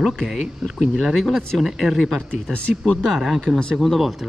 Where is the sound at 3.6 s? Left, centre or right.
Centre.